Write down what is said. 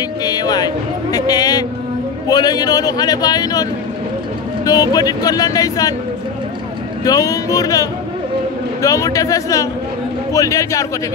Waay Paul a ngi noonu, xale baa ngi noonu, doomu Petite Côte la ndeysaan, doomu Mbuur la, doomu Tefes la. Paul del jaar côté bi.